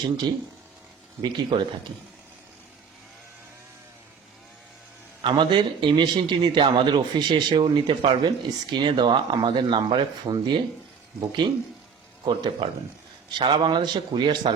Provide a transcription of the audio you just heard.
মেশিনটি বিক্রি করে থাকি। আমাদের এই মেশিনটি নিতে আমাদের অফিসে এসেও নিতে পারবেন, স্ক্রিনে দেওয়া আমাদের নাম্বারে ফোন দিয়ে বুকিং করতে পারবেন। সারা বাংলাদেশে কুরিয়ার।